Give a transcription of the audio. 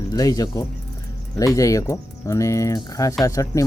લઈ જઈ શકો. અને ખાસ આ ચટણી.